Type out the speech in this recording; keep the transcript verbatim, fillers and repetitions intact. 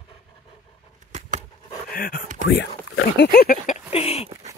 Quia.